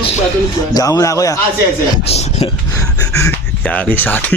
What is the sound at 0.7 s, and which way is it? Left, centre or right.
Speech, left.